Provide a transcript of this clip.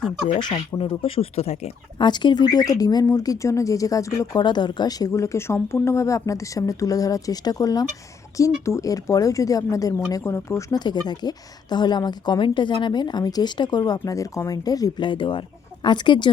কিন্তু এরা সম্পূর্ণরূপে সুস্থ থাকে। আজকের ভিডিওতে ডিমের মুরগির জন্য যে যে কাজগুলো করা দরকার সেগুলোকে সম্পূর্ণভাবে আপনাদের সামনে তুলে ধরার চেষ্টা করলাম। কিন্তু এরপরেও যদি আপনাদের মনে কোনো প্রশ্ন থেকে থাকে তাহলে আমাকে কমেন্টে জানাবেন, আমি চেষ্টা করব আপনাদের কমেন্টের রিপ্লাই দেওয়ার। আজকের জন্য।